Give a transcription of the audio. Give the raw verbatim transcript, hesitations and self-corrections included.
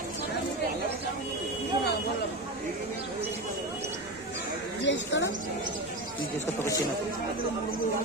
জিজ্ঞেস করো। তুই জিজ্ঞেস কর, তোকে চেনে।